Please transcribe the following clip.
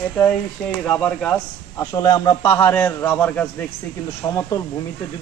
এটাই সেই রাবার গাছ। আসলে আমরা পাহাড়ের রাবার গাছ দেখছি, কিন্তু সমতল ভূমিতে যদি